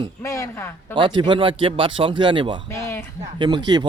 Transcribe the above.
แม่นค่ะ อ๋อที่เพิ่นว่าเก็บบัตรสองเทื่อนี่บ่ แม่ เห็นเมื่อกี้